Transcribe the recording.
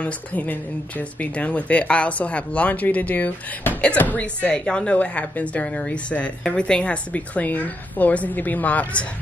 This cleaning and just be done with it. I also have laundry to do. It's a reset. Y'all know what happens during a reset. Everything has to be clean. Floors need to be mopped.